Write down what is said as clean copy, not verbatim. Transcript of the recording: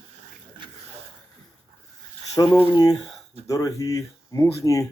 Шановні, дорогі, мужні.